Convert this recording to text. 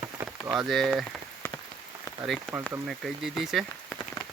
તો આજે તારીખ પણ તમને કહી દીધી છે.